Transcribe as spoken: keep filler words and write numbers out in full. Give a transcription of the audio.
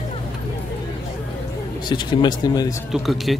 Всички местни медии са тук. Кейт.